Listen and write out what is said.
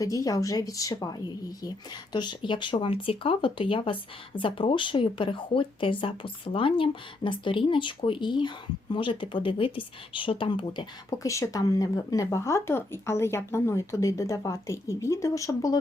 Тоді я вже відшиваю її. Тож, якщо вам цікаво, то я вас запрошую, переходьте за посиланням на сторіночку і можете подивитись, що там буде. Поки що там небагато, але я планую туди додавати і відео, щоб було.